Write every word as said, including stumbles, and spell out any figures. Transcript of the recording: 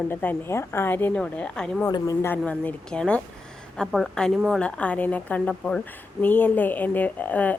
കൊണ്ട് തന്നെ ആര്യനോട് അനുമോള് മിണ്ടാൻ വന്നിരിക്കുകയാണ്. അപ്പോൾ അനുമോള് ആര്യനെ കണ്ടപ്പോൾ, നീയല്ലേ എന്റെ.